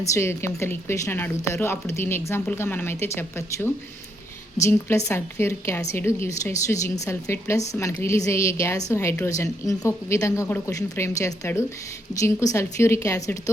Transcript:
Chemical equation అని అడుగుతారు. అప్పుడు దీన్ని ఎగ్జాంపుల్గా మనమైతే చెప్పచ్చు. Zinc plus sulphuric acid gives rise to zinc sulphate plus మనకి రిలీజ్ అయ్యే గ్యాస్ హైడ్రోజన్. ఇంకొక విధంగా కూడా క్వశ్చన్ ఫ్రేమ్ చేస్తాడు. Zinc sulphuric యాసిడ్తో.